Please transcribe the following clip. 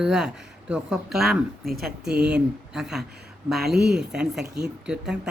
ตัวควบกล้ำในชัดเจนนะคะบาลีสันสกฤตจุดต